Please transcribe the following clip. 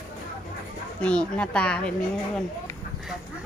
นี่หน้าตาแบบนี้นะทุกคน.